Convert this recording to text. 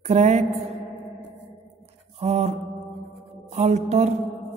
Crack or alter.